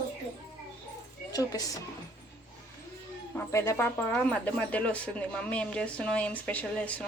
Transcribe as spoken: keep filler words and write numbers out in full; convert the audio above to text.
చూపిస్తాం. మా పెద్ద పాప మధ్య మధ్యలో వస్తుంది, మమ్మీ ఏం చేస్తున్నావు, ఏం స్పెషల్ చేస్తున్నావు.